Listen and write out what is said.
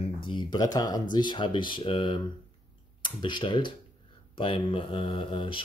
Die Bretter an sich habe ich bestellt beim